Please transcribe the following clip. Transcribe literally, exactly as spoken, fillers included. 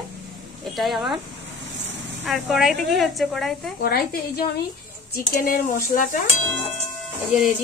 এটাই আমার। আর কড়াইতে কি হচ্ছে? কড়াইতে কড়াইতে এই যে আমি চিকেনের মশলাটা এই যে রেডি।